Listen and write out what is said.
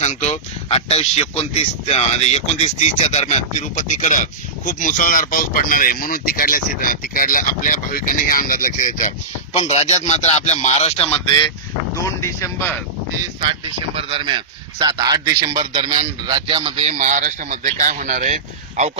सांगतो, 28, 29, 29, 30च्या दरम्यान तिरुपतीकडं खूप मुसळधार पाऊस पडणार आहे, म्हणून तिकडल्या आपल्या भाविकांनी हे अंदाज लक्षात घ्यायचा. पण राज्यात मात्र आपल्या महाराष्ट्रामध्ये 2 डिसेंबर ते 7 डिसेंबर दरम्यान, 7-8 डिसेंबर दरम्यान राज्यामध्ये, महाराष्ट्रामध्ये काय होणार आहे? अवकाळी.